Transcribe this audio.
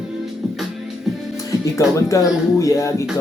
Ikaw an karuyag, ikaw